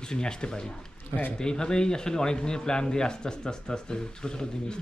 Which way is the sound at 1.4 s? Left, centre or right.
Centre.